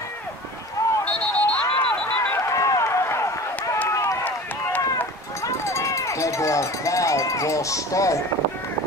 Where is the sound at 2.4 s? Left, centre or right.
Left.